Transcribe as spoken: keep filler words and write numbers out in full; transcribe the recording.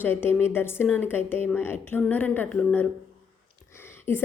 అయితే మీ దర్శనానికి అయితే ఎట్లా ఉన్నారంటే అట్లున్నారు.